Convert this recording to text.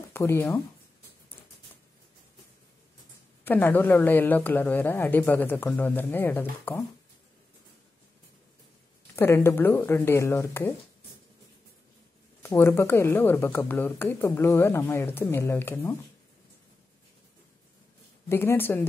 புரியும். இப்போ நடுவில் உள்ள எல்லோ கலர் வேறு அடிபாகத்தை கொண்டு வந்துருங்க இடது பக்கம். இப்போ 2 ப்ளூ 2 எல்லோ இருக்குது. ஒரு பக்கம் எல்லோ ஒரு பக்கம் ப்ளூ இருக்குது. இப்போ ப்ளூவை நம்ம எடுத்து மேலே வைக்கணும். பிகினர்ஸ் வந்து